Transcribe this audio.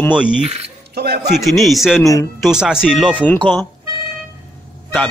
Ọmọ yìí fi kínní ìsẹ́nu tó sá sí i lọ́fun ńkọ́? Tàbí.